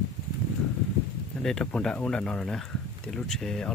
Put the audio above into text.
Đây trong phần đã ôn đã nó rồi nè. Thì lúc chế.